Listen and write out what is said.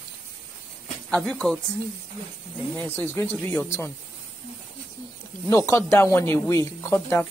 Have you cut? So it's going to be your turn. No, cut that one away. Cut that.